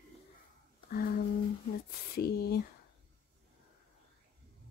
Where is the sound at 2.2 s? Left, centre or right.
Left.